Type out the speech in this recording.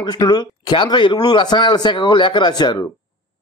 కృష్ణుడు కేంద్ర ఎరువులు రసాయనాల శాఖకు లేఖ రాశారు.